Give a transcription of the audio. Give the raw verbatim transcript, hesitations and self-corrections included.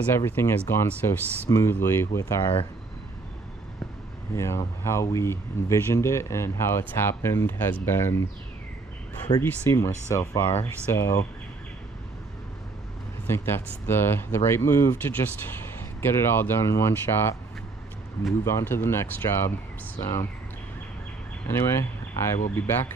Everything has gone so smoothly with our, you know, how we envisioned it and how it's happened has been pretty seamless so far. So I think that's the, the right move, to just get it all done in one shot, move on to the next job. So anyway, I will be back.